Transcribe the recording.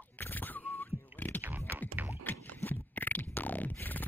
They arrested the.